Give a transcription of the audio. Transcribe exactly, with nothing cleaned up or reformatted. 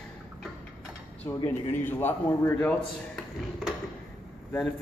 So again, you're gonna use a lot more rear delts than if